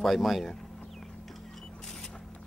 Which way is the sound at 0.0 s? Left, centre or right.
Centre.